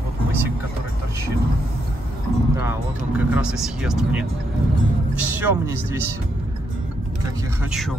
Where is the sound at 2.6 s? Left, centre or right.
Centre.